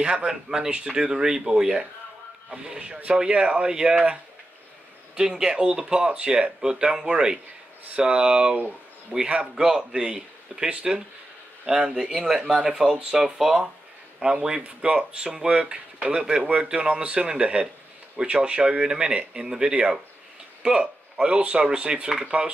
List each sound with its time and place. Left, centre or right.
0.0 s speech: centre
5.1 s speech: centre
14.2 s speech: centre